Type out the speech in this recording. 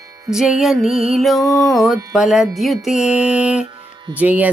జయ నీలోత్పలద్యుతే జయ.